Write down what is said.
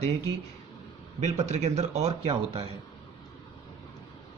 हैं कि बेलपत्र के अंदर और क्या होता है।